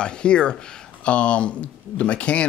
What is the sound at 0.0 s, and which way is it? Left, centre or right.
Speech, centre.